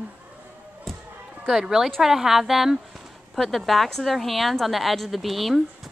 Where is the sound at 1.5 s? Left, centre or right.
Centre.